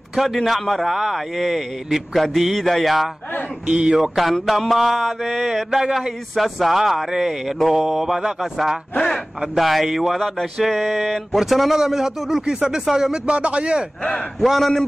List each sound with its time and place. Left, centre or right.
0.5 s mantra: centre
3.6 s speech: centre
4.2 s mantra: centre
7.8 s speech: centre
8.4 s mantra: centre
11.8 s speech: centre
13.4 s speech: right
14.4 s mantra: centre